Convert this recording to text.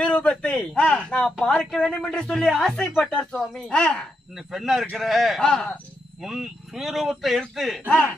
ரூபத்தை நான் பார்க்க வேண்டும் என்று சொல்லி ஆசைப்பட்டார் சுவாமி. இந்த பெண்ணா இருக்கிற உன் சுயரூபத்தை எடுத்து.